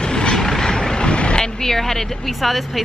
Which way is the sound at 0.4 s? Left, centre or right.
Centre.